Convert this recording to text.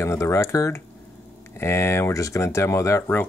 End of the record, and we're just going to demo that real